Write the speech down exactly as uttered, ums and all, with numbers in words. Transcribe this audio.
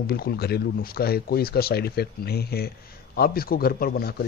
बिल्कुल घरेलू नुस्खा है, कोई इसका साइड इफ़ेक्ट नहीं है। आप इसको घर पर बनाकर।